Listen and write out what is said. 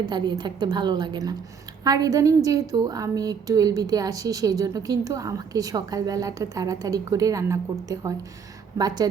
দাঁড়িয়ে থাকতে ভালো লাগে না। আর ইদানিং যেহেতু আমি একটু এলবিতে আসি, সেই জন্য কিন্তু আমাকে সকালবেলাটা তাড়াতাড়ি করে রান্না করতে হয়। বাচ্চা।